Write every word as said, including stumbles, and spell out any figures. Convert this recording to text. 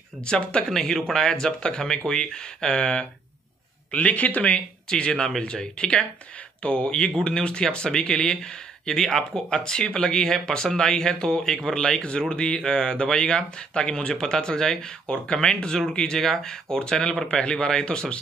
जब तक नहीं रुकना है जब तक हमें कोई आ, लिखित में चीज़ें ना मिल जाए, ठीक है। तो ये गुड न्यूज़ थी आप सभी के लिए। यदि आपको अच्छी लगी है, पसंद आई है तो एक बार लाइक ज़रूर दी दबाइएगा ताकि मुझे पता चल जाए, और कमेंट ज़रूर कीजिएगा, और चैनल पर पहली बार आए तो सब।